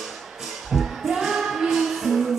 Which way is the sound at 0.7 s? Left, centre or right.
Centre.